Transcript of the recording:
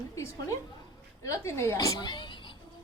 తీసుకొని ఇలా తినేయాలి మనం.